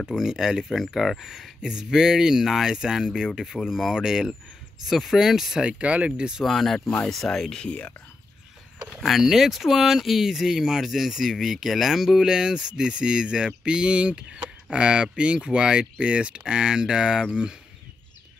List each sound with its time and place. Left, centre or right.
0.0 s speech: centre
0.7 s speech: centre
3.5 s speech: centre
3.9 s speech: centre
5.7 s speech: right
6.4 s speech: centre
7.6 s speech: left
9.0 s speech: centre